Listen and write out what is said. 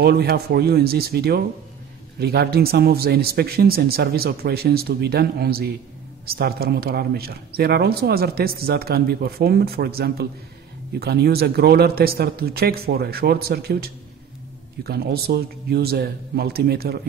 All we have for you in this video regarding some of the inspections and service operations to be done on the starter motor armature. There are also other tests that can be performed. For example, you can use a growler tester to check for a short circuit. You can also use a multimeter.